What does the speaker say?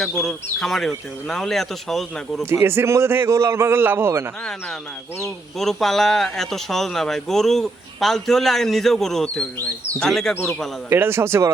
গরুর খামারে হতে হবে, না হলে এত সহজ না গরু পালা। এসির মধ্যে থেকে গরু লালন পালন করলে লাভ হবে না। না না না, গরু গরু পালা এত সহজ না ভাই। গরু পালতে হলে আগে নিজেও গরু হতে হবে ভাই, তাহলে গরু পালা যাবে। এটা সবচেয়ে বড়।